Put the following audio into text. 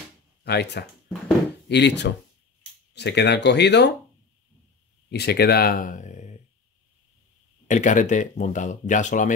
Ahí está. Y listo. Se queda cogido y se queda el carrete montado. Ya solamente.